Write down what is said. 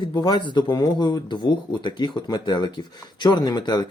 Відбувається з допомогою двох таких от метеликів. Чорний метелик.